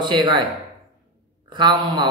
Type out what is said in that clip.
C coi. 0 1.